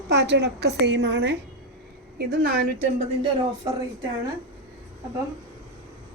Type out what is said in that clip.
Pattern ഒക്കെ same ആണ്. ഇത് 450-ന്റെ ഒരു ഓഫർ റേറ്റ് ആണ്. അപ്പം.